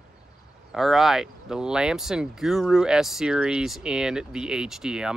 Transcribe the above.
All right, the Lamson Guru S Series in the HD. I'm